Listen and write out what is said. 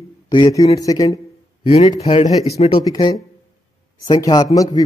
तो ये थी unit second. Unit third है, इसमें टॉपिक है संख्यात्मक।